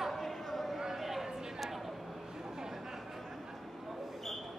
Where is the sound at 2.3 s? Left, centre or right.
Centre.